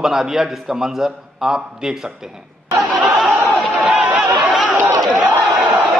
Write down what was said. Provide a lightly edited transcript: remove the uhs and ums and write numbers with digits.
बना दिया, जिसका मंजर आप देख सकते हैं।